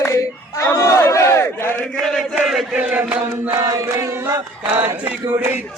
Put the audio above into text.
ശർക്കര ചെലക്കല നന്നായി വെള്ളം കാച്ചി കുടിച്ച.